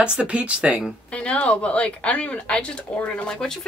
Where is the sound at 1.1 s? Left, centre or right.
Left.